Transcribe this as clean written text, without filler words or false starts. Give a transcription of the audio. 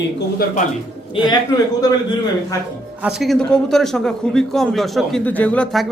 কবুতর পালি, এই এক রুমে কবুতর পালি, দুই রুমে আমি থাকি। আজকে কিন্তু কবুতরের সংখ্যা খুবই কম দর্শক, কিন্তু যেগুলো থাকবে।